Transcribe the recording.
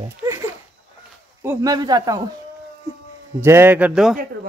वो मैं भी जाता हूँ। जय कर दो।